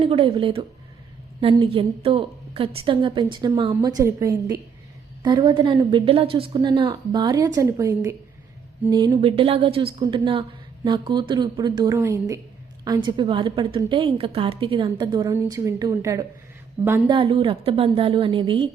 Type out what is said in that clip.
కూడా ఇవ్వలేదు. నన్ను ఎంతో ఖచ్చితంగా పెంచిన మా అమ్మ చనిపోయింది. తర్వాత నన్ను బిడ్డలా చూసుకున్న నా భార్య చనిపోయింది. నేను బిడ్డలాగా చూసుకుంటున్న నా కూతురు ఇప్పుడు దూరం అయింది అని చెప్పి బాధపడుతుంటే ఇంకా కార్తీక్ ఇదంతా దూరం నుంచి వింటూ ఉంటాడు. బంధాలు, రక్త బంధాలు అనేవి.